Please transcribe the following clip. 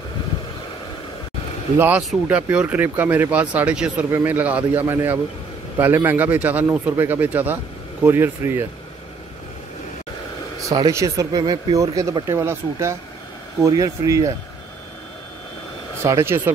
Last suit है pure crepe का मेरे पास, 650 रुपये में लगा दिया मैंने। अब पहले महंगा बेचा था, 900 रुपये का बेचा था, कोरियर फ्री है। 650 रुपये में प्योर के दुपट्टे वाला सूट है, कोरियर फ्री है, 650।